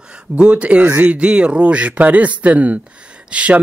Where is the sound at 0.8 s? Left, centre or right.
Right.